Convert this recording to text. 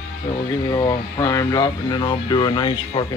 So we'll get it all primed up, and then I'll do a nice fucking